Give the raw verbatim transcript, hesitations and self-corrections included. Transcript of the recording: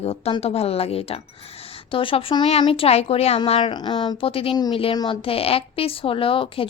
অত্যন্ত ভালো লাগে এটা। তো সবসময় আমি ট্রাই করি আমার প্রতিদিন মিলের মধ্যে এক পিস হলেও খেজুর।